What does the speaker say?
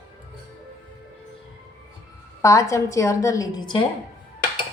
5 ચમચી હળદર લીધી છે.